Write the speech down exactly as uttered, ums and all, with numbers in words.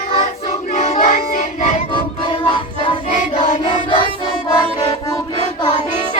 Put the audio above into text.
Сукню доньці не купила, пожди, доню, до суботи, куплю тобі.